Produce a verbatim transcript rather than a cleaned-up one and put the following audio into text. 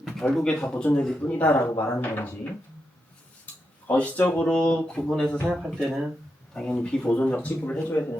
결국에 다 보존적일 뿐이다라고 말하는 건지, 거시적으로 구분해서 생각할 때는 당연히 비보존적 취급을 해줘야 되는.